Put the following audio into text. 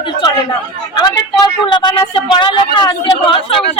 চলে না। আমাদের পোলাপান আছে, পড়ালেখা আছে, ঘর সংসার।